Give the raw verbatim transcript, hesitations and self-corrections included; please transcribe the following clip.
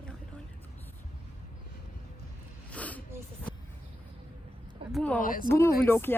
Ya lanet olsun. Bu mu, bu mu vlog ya?